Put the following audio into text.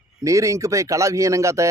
నీరు ఇంకిపోయి కళావిహీనంగా.